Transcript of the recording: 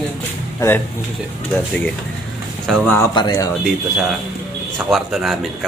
Alin? Sige. So mga kapareho, dito sa kwarto namin.